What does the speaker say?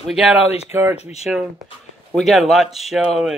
We got all these cards we shown. We got a lot to show.